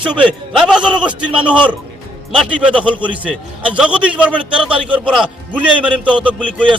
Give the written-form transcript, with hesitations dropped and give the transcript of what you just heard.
চবে ৰাভা জনগোষ্ঠীৰ মানুহৰ মাটি বেদখল কৰিছে। আৰু জগদীশ বৰ্মনে 13 তাৰিখৰ পৰা গুলীয়াই মাৰিম তহঁতক বুলি কৈ আছে।